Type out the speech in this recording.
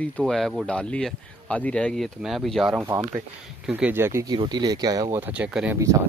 तो है वो डाल ली है, आधी रह गई है। तो मैं अभी जा रहा हूँ फार्म पे, क्योंकि जैकी की रोटी लेके आया हुआ था। चेक करें अभी साथ।